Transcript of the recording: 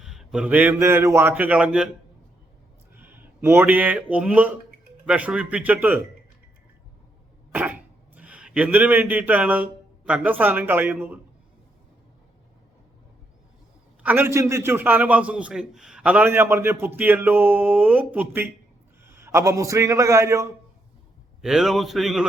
വെറുതെ എന്തിനൊരു വാക്ക് കളഞ്ഞ് മോഡിയെ ഒന്ന് വിഷമിപ്പിച്ചിട്ട് എന്തിനു വേണ്ടിയിട്ടാണ് തന്റെ സ്ഥാനം കളയുന്നത്? അങ്ങനെ ചിന്തിച്ചു ഷാനവാസ് ഹുസൈൻ. അതാണ് ഞാൻ പറഞ്ഞ പുത്തിയല്ലോ പുത്തി. അപ്പൊ മുസ്ലിങ്ങളുടെ കാര്യം, ഏത് മുസ്ലിങ്ങൾ?